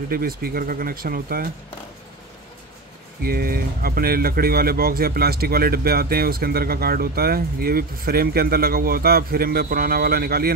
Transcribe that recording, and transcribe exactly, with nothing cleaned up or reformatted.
Positive speaker का connection होता है। ये अपने लकड़ी वाले बॉक्स या प्लास्टिक वाले डब्बे आते हैं, उसके अंदर का कार्ड होता है। ये भी फ्रेम के अंदर लगा हुआ होता है। आप फ्रेम में पुराना वाला निकालिए।